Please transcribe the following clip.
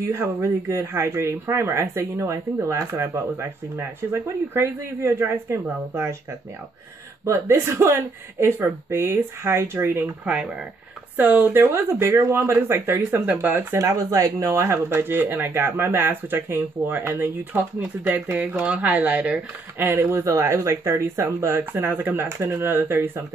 You have a really good hydrating primer. I said, you know, I think the last one I bought was actually matte. She's like, what are you, crazy if you have dry skin? Blah, blah, blah. She cussed me out. But this one is for base hydrating primer. So there was a bigger one, but it was like 30 something bucks. And I was like, no, I have a budget. And I got my mask, which I came for. And then you talked me into that daggone highlighter. And it was a lot. It was like 30 something bucks. And I was like, I'm not spending another 30 something.